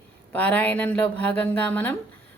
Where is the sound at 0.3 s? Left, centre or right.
Centre.